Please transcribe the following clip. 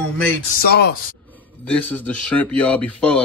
Homemade sauce. This is the shrimp, y'all, before.